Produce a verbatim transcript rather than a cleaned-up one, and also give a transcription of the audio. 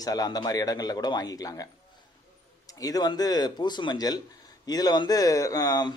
சாலை அந்த மாதிரி இடங்கள்ல கூட வாங்கிக்கலாங்க. இது வந்து பூசு மஞ்சள். இதில் வந்து.